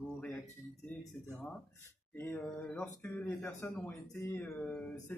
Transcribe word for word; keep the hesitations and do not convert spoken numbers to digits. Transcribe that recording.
Réactivité, et cetera. Et euh, lorsque les personnes ont été euh,